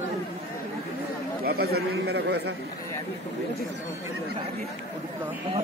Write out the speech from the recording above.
वापस जमीन में रखो ऐसा।